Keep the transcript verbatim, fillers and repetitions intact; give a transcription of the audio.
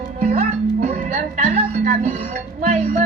นัวพูดเรื่องตลกก็มีมุกไม่เม